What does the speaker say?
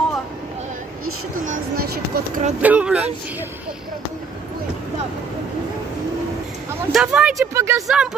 Ищет у нас, значит, подкрадунку. Ой, да, подкрадунку. Давайте по газам.